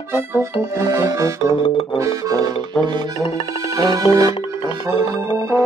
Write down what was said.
(no speech)